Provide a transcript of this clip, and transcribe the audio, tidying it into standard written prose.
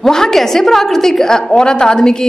वहाँ कैसे प्राकृतिक औरत आदमी की।